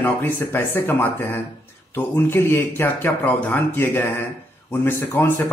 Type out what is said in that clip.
नौकरी से पैसे कमाते हैं तो उनके लिए क्या क्या प्रावधान किए गए हैं, उनमें से कौन से।